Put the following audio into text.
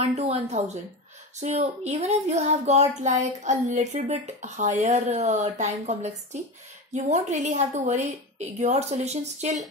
1 to 1000. So even if you have got like a little bit higher time complexity, you won't really have to worry, your solution still